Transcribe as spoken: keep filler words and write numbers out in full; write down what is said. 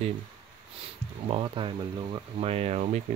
Bó tay mình luôn á, may không biết.